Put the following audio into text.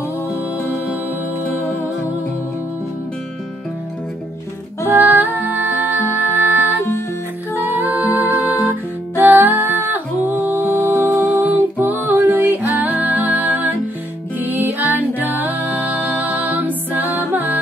Pagkatahong puloy-an, giandam sa.